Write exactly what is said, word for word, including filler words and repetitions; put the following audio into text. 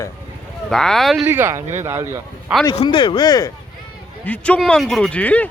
난리가 아니네, 난리가. 아니, 근데 왜 이쪽만 그러지?